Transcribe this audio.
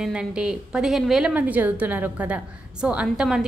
ఏంటంటే 15,000 మంది చదువుతున్నారు కదా, సో అంతమంది.